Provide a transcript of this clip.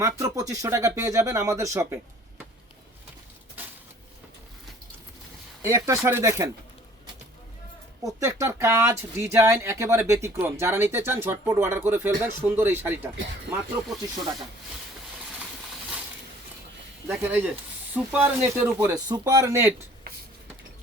মাত্র 2500 টাকা পেয়ে যাবেন আমাদের শপে। এই একটা শাড়ি দেখেন, প্রত্যেকটার কাজ ডিজাইন একেবারে ব্যতিক্রম। যারা নিতে চান ঝটপট অর্ডার করে ফেলবেন। সুন্দর এই শাড়িটা মাত্র 2500 টাকা। দেখেন এই যে সুপার নেটের উপরে, সুপার নেট।